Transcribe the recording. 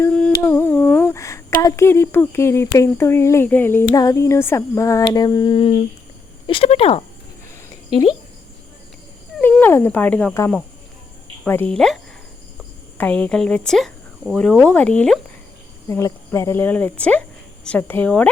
കാക്കിരി പൂക്കിരി തേൻതുള്ളികളി നാവിനു സമ്മാനം. ഇഷ്ടപ്പെട്ടോ? ഇനി നിങ്ങളൊന്ന് പാടി നോക്കാമോ? വരിയിൽ കൈകൾ വെച്ച് ഓരോ വരിയിലും നിങ്ങൾ വിരലുകൾ വെച്ച് ശ്രദ്ധയോടെ.